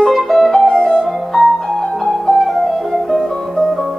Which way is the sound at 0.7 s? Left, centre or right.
Left.